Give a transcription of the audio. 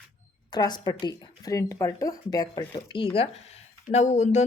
Cross ಪಟ್ಟಿ, front part, back part. ಈಗ ನಾವು ಒಂದೊಂದು.